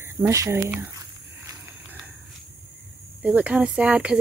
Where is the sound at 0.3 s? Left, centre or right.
Right.